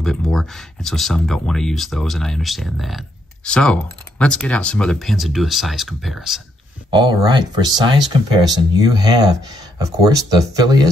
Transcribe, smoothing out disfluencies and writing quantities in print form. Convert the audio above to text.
Bit more, and so some don't want to use those, and I understand that. So let's get out some other pens and do a size comparison. All right, for size comparison, you have, of course, the Phileas.